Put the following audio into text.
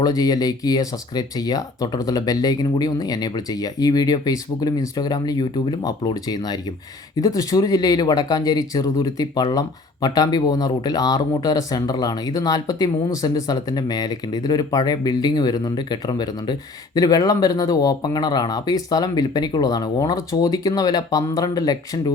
Follow ചെയ്യുക, like ചെയ്യുക, subscribe ചെയ്യുക, തൊട്ടടുത്തുള്ള ബെല്ലൈക്കനും കൂടി ഒന്ന് എനേബിൾ ചെയ്യുക. ഈ വീഡിയോ ഫേസ്ബുക്കിലും ഇൻസ്റ്റാഗ്രാമിലും യൂട്യൂബിലും അപ്ലോഡ് ചെയ്യുന്നതായിരിക്കും. ഇത് തൃശ്ശൂർ ജില്ലയിൽ വടക്കാഞ്ചേരി ചെറുതുരുത്തി പള്ളം പട്ടാമ്പി പോകുന്ന റൂട്ടിൽ ആറുങ്ങോട്ടുകര സെൻട്രലാണ്. ഇത് 43 സെൻറ്റ് സ്ഥലത്തിന്റെ മേലേക്കുണ്ട്. ഇതിലൊരു പഴയ ബിൽഡിംഗ് വരുന്നുണ്ട്, കെട്ടിടം വരുന്നുണ്ട്. ഇതിൽ വെള്ളം വരുന്നത് ഓപ്പൺ കിണറാണ്. അപ്പോൾ ഈ സ്ഥലം വിൽപ്പനയ്ക്കുള്ളതാണ്. ഓണർ ചോദിക്കുന്ന വില 12 ലക്ഷം രൂപ.